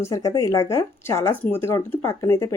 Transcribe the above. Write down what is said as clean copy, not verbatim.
చూసారు కదా, ఇలాగా చాలా స్మూత్గా ఉంటుంది. పక్కనైతే.